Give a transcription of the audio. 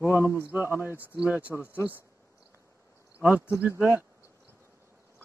Kovanımızda ana yetiştirmeye çalışacağız. Artı bir de.